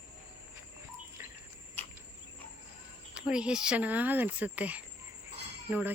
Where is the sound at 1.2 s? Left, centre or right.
Centre.